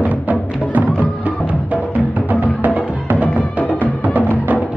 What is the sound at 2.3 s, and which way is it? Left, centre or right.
Music, right.